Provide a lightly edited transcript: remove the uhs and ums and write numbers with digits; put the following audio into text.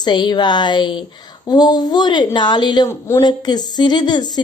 செய்வாய். ஒவ்வொரு நாளிலும் உனக்கு சிறிது.